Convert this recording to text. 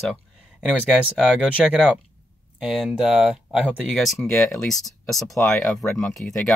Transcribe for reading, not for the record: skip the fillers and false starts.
So anyways, guys, go check it out. And I hope that you guys can get at least a supply of Red Monkey. They got